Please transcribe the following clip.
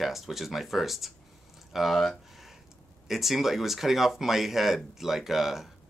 Which is my first. It seemed like it was cutting off my head like a